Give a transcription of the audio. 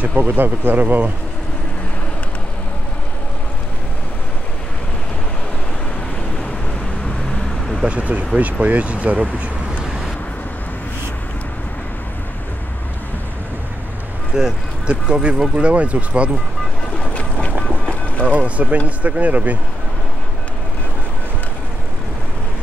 Się pogoda wyklarowała. Da się coś wyjść, pojeździć, zarobić. Ty, typkowi w ogóle łańcuch spadł. A on sobie nic z tego nie robi.